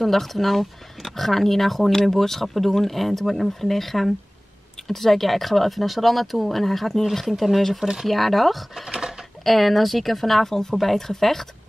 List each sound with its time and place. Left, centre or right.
0.0 s speech: centre
7.8 s speech: centre
8.1 s speech: centre
8.9 s typewriter: right
9.4 s speech: centre